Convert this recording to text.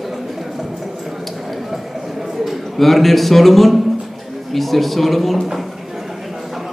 Warner Solomon, Mr. Solomon.